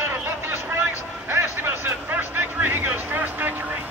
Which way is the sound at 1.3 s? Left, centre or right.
Right.